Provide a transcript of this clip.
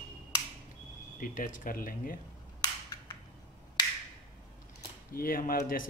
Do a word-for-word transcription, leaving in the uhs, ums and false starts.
Detach कर लेंगे। ये हमारा जैसे।